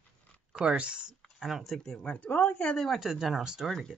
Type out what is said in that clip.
Of course, I don't think they went. Well, yeah, they went to the general store to get